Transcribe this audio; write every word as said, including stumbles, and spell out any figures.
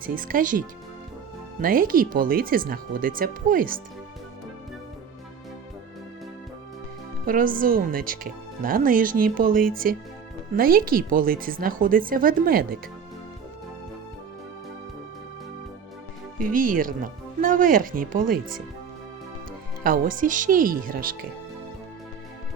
І скажіть, на якій полиці знаходиться поїзд? Розумнички, на нижній полиці. На якій полиці знаходиться ведмедик? Вірно, на верхній полиці. А ось іще іграшки.